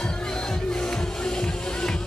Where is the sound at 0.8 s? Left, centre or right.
Centre.